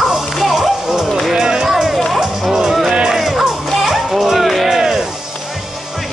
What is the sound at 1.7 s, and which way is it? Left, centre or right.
Music, centre.